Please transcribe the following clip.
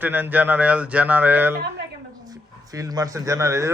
Lieutenant general, general, field marshal, general.